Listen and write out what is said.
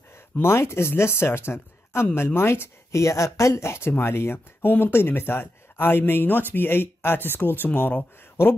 Might is less certain، أما ال might هي أقل احتمالية. هو منطيني مثال: I may not be at school tomorrow.